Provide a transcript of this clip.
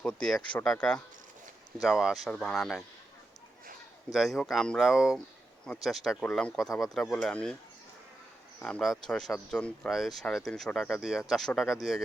প্রতি 100 টাকা যাওয়া আসার ভাড়া নেয়। যাই হোক, আমরাও চেষ্টা করলাম কথাবার্তা বলে আমরা 6-7 জন প্রায় 350 টাকা দিয়ে 400 টাকা দিয়ে।